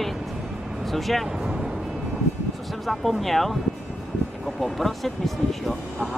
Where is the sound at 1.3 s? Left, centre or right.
Centre.